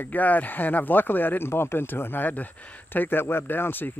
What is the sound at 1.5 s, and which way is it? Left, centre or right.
Speech, left.